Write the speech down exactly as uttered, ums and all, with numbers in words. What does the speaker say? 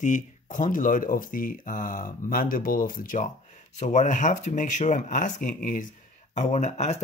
the condyloid of the uh, mandible of the jaw. So what I have to make sure I'm asking is, I want to ask